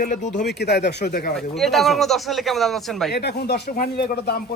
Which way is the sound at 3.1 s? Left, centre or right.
Left.